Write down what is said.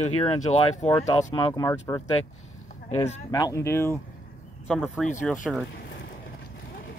Here on July 4th, also my Uncle Mark's birthday, is Mountain Dew Summer Freeze Zero Sugar.